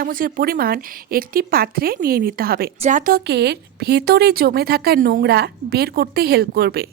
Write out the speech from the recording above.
চামচের পরিমাণ একটি পাত্রে নিয়ে নিতে হবে, যা ত্বকের ভেতরে জমে থাকা নোংরা বের করতে হেল্প করবে।